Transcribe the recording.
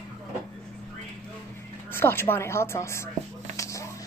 Scotch bonnet hot sauce.